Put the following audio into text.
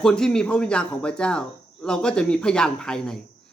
คนที่มีพระวิญญาณของพระเจ้า เราก็จะมีพยานภายใน